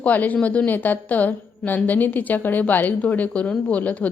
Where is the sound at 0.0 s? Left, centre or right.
Left.